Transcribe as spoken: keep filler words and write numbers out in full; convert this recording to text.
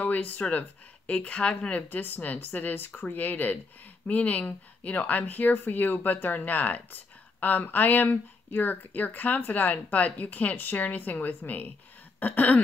Always sort of a cognitive dissonance that is created, meaning, you know, I'm here for you, but they're not. Um, I am your, your confidant, but you can't share anything with me.